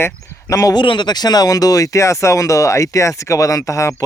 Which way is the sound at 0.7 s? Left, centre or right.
Left.